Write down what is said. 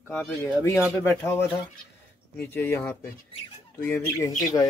कहाँ पे गया? अभी यहाँ पे बैठा हुआ था नीचे यहाँ पे, तो ये भी यहीं पे गया।